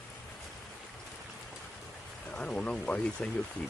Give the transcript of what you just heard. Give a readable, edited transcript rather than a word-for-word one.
I don't know why he said he'll keep.